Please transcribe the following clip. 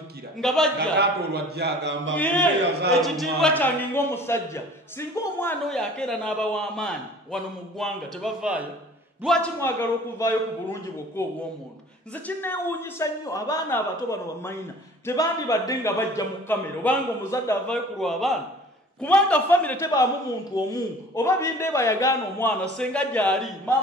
Nga bajja. Taata olwajja agamba, Ekitiibwa kyange ng'omusajja, singa omwana oyo akeera n'abawa amaanyi wano mu ggwanga, tebavaayo. Lwaki mwagala okuvaayo ku bulungi bwokka obw'omuntu? Nze kinneewuunyisa nnyo abaana abato bano bamayina tebandibadde nga bajja mu kamera, obanga omuzadde avaayo ku lw'abaana, kubanga famire tebaamu muntu omu. Oba Bindeeba yagaana omwana, senga gyali maama.